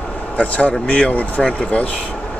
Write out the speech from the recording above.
That's Jaramillo in front of us.